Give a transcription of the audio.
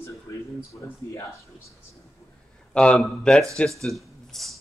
Equations, what does the asterisk stand for? That's just to